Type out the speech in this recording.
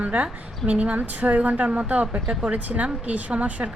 আমরা মিনিমাম 6 ঘন্টার মতো অপেক্ষা করেছিলাম। কি সমস্যার।